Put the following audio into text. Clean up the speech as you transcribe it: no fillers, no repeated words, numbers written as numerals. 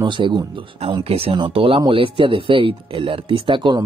Segundos. Aunque se notó la molestia de Feid, el artista colombiano